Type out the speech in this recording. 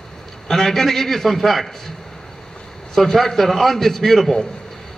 And I'm going to give you some facts. Some facts that are undisputable.